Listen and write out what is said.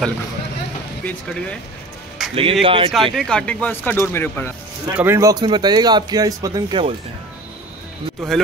Page cut गए, लेकिन एक पेज काटने के बाद उसका डोर मेरे ऊपर। तो कमेंट बॉक्स में बताइएगा आपके यहाँ इस पतंग क्या बोलते हैं। तो हेलो।